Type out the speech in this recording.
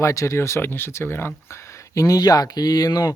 Ввечері сьогодні ще цілий ранок. І ніяк. І ну.